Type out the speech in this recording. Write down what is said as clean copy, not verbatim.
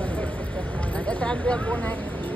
De tranquil, bune.